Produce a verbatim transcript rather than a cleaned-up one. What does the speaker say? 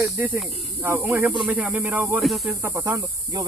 Dicen, un ejemplo me dicen a mí, mira, Boris, esto está pasando. Yo